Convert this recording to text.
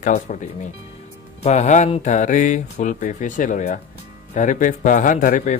Kalau seperti ini. Bahan dari full PVC lur ya. Bahan dari